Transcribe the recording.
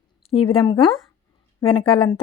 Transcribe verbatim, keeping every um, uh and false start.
ఈ విధంగా వెనకాలంతా.